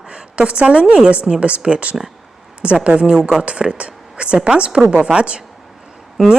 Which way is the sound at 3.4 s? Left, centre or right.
Right.